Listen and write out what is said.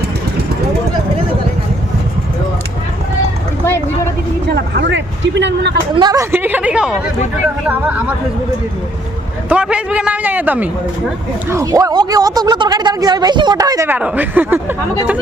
না না, এখানেই খাবো। আমার ফেসবুকে দিয়ে দিও। তোমার ফেসবুকের নাম জানি না তো আমি। ওকে অতগুলো তরকারি তার কি বেশি মোটা হয়ে যাবে আরো।